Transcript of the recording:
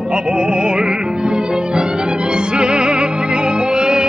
Тобой. Всех любовь.